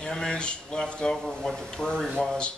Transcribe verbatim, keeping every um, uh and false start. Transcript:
Image left over what the prairie was.